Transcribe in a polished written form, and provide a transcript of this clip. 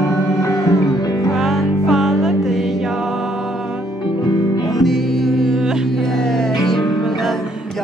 Stjärnfallet är jag. Och ni är himlen.